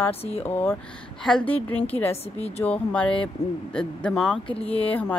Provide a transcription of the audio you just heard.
सी और healthy drink की recipe जो हमारे दिमाग के लिए, हमारे।